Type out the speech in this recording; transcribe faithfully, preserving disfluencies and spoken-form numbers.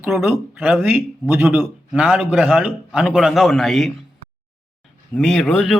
శుక్రుడు, రవి, బుధుడు నాలుగు గ్రహాలు అనుకూలంగా ఉన్నాయి. మీ రోజు.